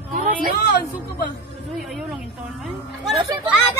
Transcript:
Ay, ang suka ba? Uy, ayaw lang inton ay. Wala suka.